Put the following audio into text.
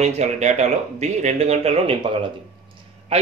గమనించాలి డేటాలో బి 2 గంటల్లో నింపగలదు.